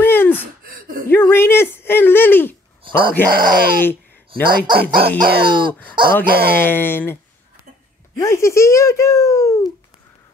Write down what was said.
Twins, Uranus and Lily. Okay, nice to see you again. Nice to see you too.